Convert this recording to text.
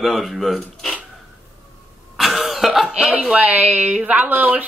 Don't you, baby? Anyways, I love when